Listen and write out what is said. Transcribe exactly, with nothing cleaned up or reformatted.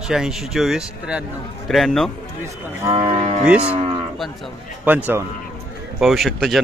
शहाऐंशी चोवीस त्र्याण्णव त्र्याण्णव वीस पंचावन्न वीस पंचावन्न. पंचावन्न. पाहू शकता.